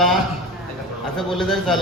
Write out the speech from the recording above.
असं बोललं तरी चालेल.